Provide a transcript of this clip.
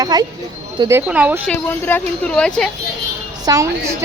দেখাই। তো দেখুন অবশ্যই বন্ধুরা, কিন্তু রয়েছে সাউন্ড।